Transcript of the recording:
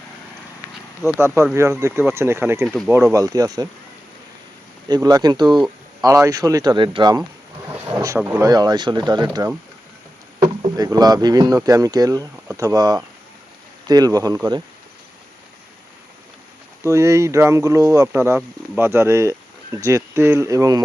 তো তারপর ভিউয়ার্স দেখতে পাচ্ছেন এখানে কিন্তু বড় বালতি আছে, এগুলা কিন্তু 250 লিটারের ড্রাম, সবগুলাই 250 লিটারের ড্রাম। এগুলা বিভিন্ন কেমিক্যাল অথবা তেল বহন করে। তো এই ড্রামগুলো আপনারা বাজারে যে তেল এবং